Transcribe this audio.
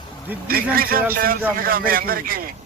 దిగ్విజయం చేయాల్సిందిగా మీ అందరికీ.